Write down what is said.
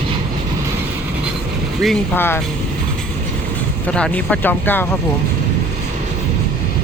วิ่งผ่าน สถานีพระจอมเกล้าครับผม